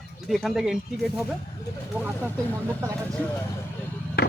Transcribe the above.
যদি এখান থেকে এন্ট্রি গেট হবে এবং আস্তে আস্তে এই মণ্ডপটা দেখাচ্ছি।